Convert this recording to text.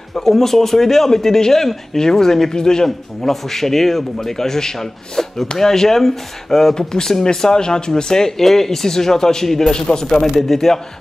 Au moins, soyons solidaires, mettez des j'aime. Et j'ai vu, vous avez mis plus de j'aime. Bon, là, faut chialer. Bon, bah, les gars, je chiale. Donc, mets un j'aime pour pousser le message, hein, tu le sais. Et ici, c'est Jonathan Achille, l'idée de la chaîne pour se permettre d'être déter.